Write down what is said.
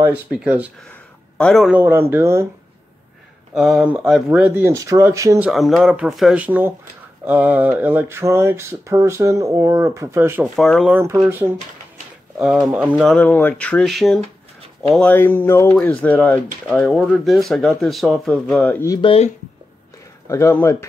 Because I don't know what I'm doing. I've read the instructions. I'm not a professional electronics person or a professional fire alarm person. I'm not an electrician. All I know is that I ordered this. I got this off of eBay. I got my